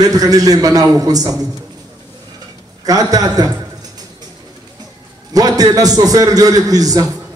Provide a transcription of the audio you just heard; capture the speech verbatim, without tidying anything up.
Pepe kanilemba nawo konsamu. Katata. Mwatela chauffeur ndiori kwiza.